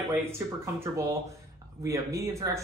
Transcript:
Lightweight, super comfortable. We have medium through extra.